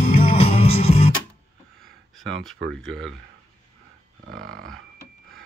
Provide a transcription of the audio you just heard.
Sounds pretty good.